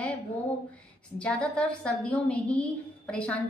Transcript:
वो ज़्यादातर सर्दियों में ही परेशान।